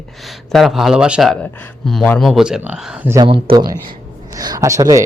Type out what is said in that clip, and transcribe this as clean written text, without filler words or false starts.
তারা ভালোবাসার মর্ম বোঝে না, যেমন তুমি। আসলে।